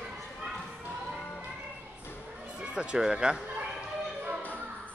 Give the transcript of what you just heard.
Está chévere acá.